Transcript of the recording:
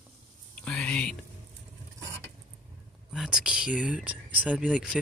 All right. That's cute. So that'd be like